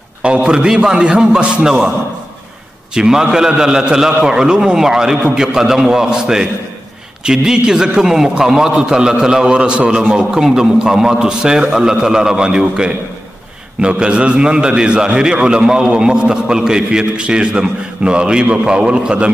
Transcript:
او پر دې باندې هم بس نه وه چې ما کله د الله تعالی په علوم او معارفو کې قدم واخستی چې دې کې زه کومو مقاماتو ته الله تعالی ورسولم او کوم د مقاماتو سیر الله تعالی را باندې وکړي، نو که زه نن د دې ظاهري علماو و مخ ته خپل کیفیت کښېږدم، نو هغوی به په اول قدم.